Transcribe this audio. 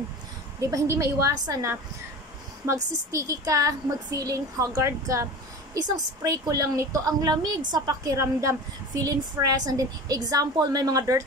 'Di ba hindi maiwasan na magsisticky ka, mag-feeling haggard ka. Isang spray ko lang nito, ang lamig sa pakiramdam, feeling fresh. And then, example, may mga dirt.